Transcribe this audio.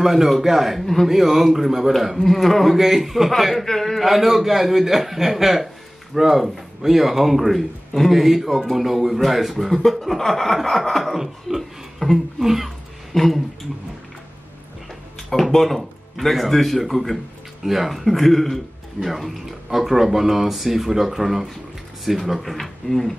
Never know, guy. When you're hungry, my brother. You can I know guys with that. Bro, when you're hungry, you can eat ogbono with rice, bro. Ogbono. Next dish you're cooking. Yeah. Yeah. Okra ogbono, seafood okra, seafood okra.